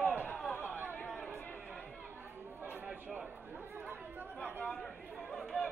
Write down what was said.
Nice shot.